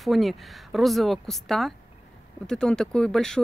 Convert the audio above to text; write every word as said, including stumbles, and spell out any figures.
Фоне розового куста. Вот это он такой большой.